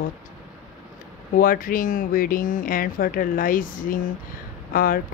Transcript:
Watering, weeding and fertilizing are